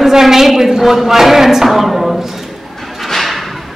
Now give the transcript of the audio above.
Are made with both wire and small balls.